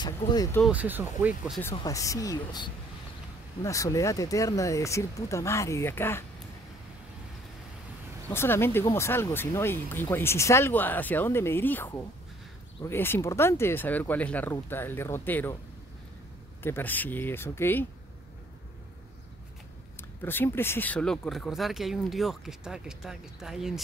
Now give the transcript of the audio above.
Sacó de todos esos huecos, esos vacíos, una soledad eterna de decir, puta madre, de acá. No solamente cómo salgo, sino y si salgo, hacia dónde me dirijo. Porque es importante saber cuál es la ruta, el derrotero que persigues, ¿ok? Pero siempre es eso, loco, recordar que hay un Dios que está ahí.